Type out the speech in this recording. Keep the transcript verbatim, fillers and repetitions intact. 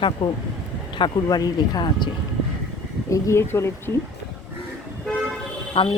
ঠাকুর ঠাকুরবাড়ি লেখা আছে। এগিয়ে চলেছি আমি।